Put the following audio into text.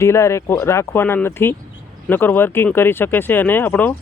ઢીલા રાખવાના નથી, નકર વર્કિંગ કરી શકે છે અને આપણો.